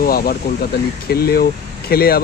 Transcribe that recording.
আবার কলকাতা লিগ খেললেও খেলে।